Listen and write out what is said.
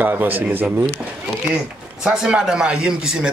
Ka avanse mezanmi. Ok. Sa se madan marye m ki se mèt.